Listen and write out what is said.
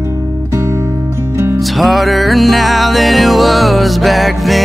It's harder now than it was back then.